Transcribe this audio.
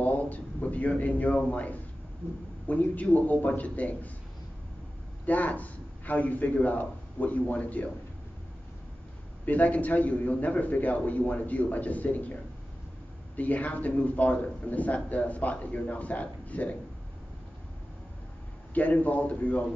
Involved in your own life, when you do a whole bunch of things, that's how you figure out what you want to do. Because I can tell you, you'll never figure out what you want to do by just sitting here. That you have to move farther from the spot that you're now sitting. Get involved with your own